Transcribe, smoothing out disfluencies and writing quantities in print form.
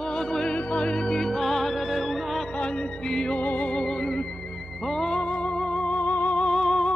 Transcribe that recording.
Todo el palpitar de una canción.